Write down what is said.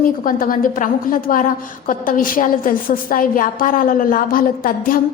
మీకు కొంతమంది ప్రముఖుల ద్వారా కొత్త విషయాలు తెలిసొస్తాయి. వ్యాపారాలలో లాభాలు తథ్యం.